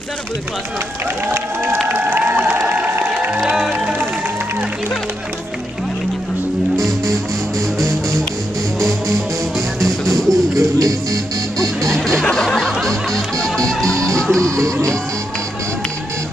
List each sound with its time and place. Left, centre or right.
1.3 s crowd: right
6.7 s music: centre
8.8 s music: centre
10.6 s music: right
11.9 s music: centre
14.5 s music: right